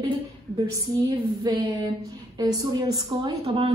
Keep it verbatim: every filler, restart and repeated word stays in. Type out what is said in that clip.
Perceive Surreal Sky. طبعا.